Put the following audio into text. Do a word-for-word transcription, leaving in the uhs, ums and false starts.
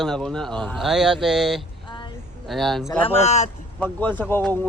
Ako na. Oh. Ay, ate. Ayan. Salamat. Tapos, pagkuhan sa ko kung.